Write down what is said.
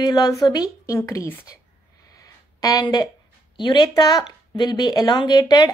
Will also be increased, and urethra will be elongated.